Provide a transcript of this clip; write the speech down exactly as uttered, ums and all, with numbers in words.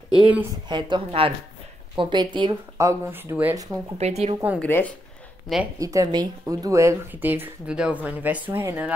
Eles retornaram, competiram alguns duelos, competiram o Congresso, né? E também o duelo que teve do Delvani versus Renan.